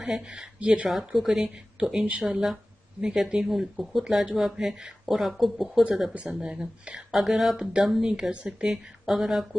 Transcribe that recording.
है ये रात को करें तो इंशाअल्लाह मैं कहती हूँ बहुत लाजवाब है और आपको बहुत ज़्यादा पसंद आएगा। अगर आप दम नहीं कर सकते, अगर आपको।